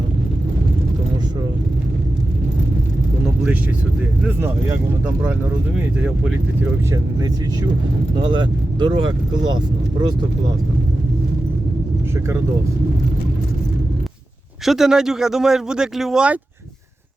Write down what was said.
Тому що воно ближче сюди. Не знаю, як воно там правильно розуміється, я в політиці взагалі не свічу, ну, але дорога класна, просто класна. Шикардос. Що ти, Надюха, думаєш, буде клювати?